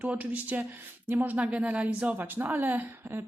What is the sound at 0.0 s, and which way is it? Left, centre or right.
Speech, right.